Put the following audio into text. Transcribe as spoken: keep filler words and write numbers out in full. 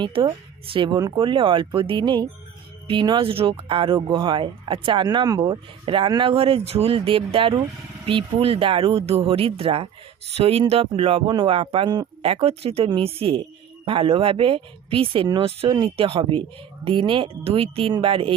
নিয়মিত সেবন করলে অল্প দিনেই পিনস রোগ আরোগ্য হয়। আর চার নম্বর, রান্নাঘরে ঝুল দেবদারু, পিপুল দারু, হরিদ্রা, সৈন্ধব লবণ ও আপাং একত্রিত মিশিয়ে ভালোভাবে পিষে নস্য নিতে হবে। দিনে দুই তিনবার এই।